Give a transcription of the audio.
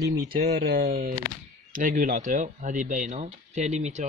Limiteur régulateur، هذه باينة فيها limiteur.